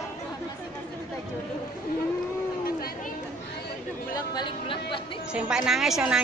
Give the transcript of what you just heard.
Bolak-balik bolak-balik. Sing pak nangis yo.